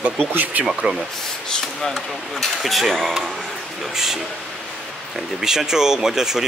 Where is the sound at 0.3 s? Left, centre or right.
Right.